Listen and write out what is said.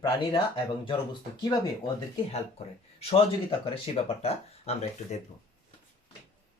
প্রাণীরা এবং জড়বস্তু কিভাবে ওদেরকে হেল্প করে, সহযোগিতা করে, সেই ব্যাপারটা আমরা একটু দেখব।